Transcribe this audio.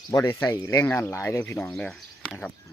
บ่ได้ใส่แรงงานหลายเลยพี่น้องเด้อนะครับ